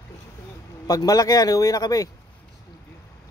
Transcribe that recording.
Pag malaki yan, uwi na kami.